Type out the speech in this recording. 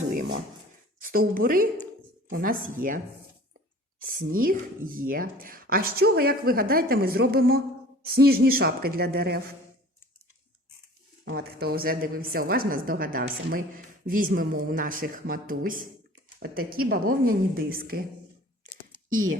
Стовбури у нас є, сніг є. А з чого, як ви гадаєте, ми зробимо сніжні шапки для дерев? От хто вже дивився уважно, здогадався. Ми візьмемо у наших матусь от такі бавовняні диски. І